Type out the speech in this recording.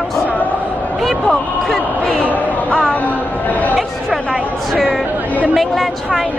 People could be extradited to the mainland China.